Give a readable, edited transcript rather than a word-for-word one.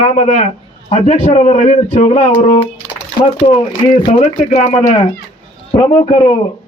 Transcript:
ಗ್ರಾಮದ ಅಧ್ಯಕ್ಷರಾದ ರವೀಂದ್ರ ಚೌಗ್ಲಾ ಅವರು ಮತ್ತು ಈ ಸವದತ್ತಿ ಗ್ರಾಮದ ಪ್ರಮುಖರು.